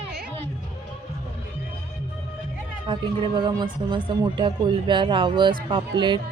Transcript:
काकींकडे बघा मस्त मस्त मोठ्या कोलब्या, रावस, पापलेट.